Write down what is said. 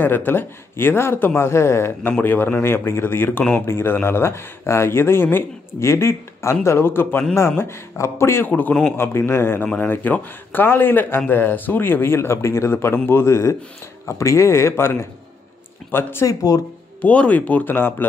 நேரத்தில் யதார்த்தமாக நம்முடைய வர்ணனை அப்படிங்கிறது இருக்கணும். அப்படிங்கிறதுனால தான் எதையுமே எடிட் அந்த அளவுக்கு பண்ணாமல் அப்படியே கொடுக்கணும் அப்படின்னு நம்ம நினைக்கிறோம். காலையில் அந்த சூரிய வெயில் அப்படிங்கிறது படும்போது அப்படியே பாருங்கள், பச்சை போர்வை போர்த்தனாப்புல.